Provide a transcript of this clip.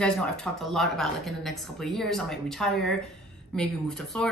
Guys know I've talked a lot about like in the next couple of years, I might retire, maybe move to Florida.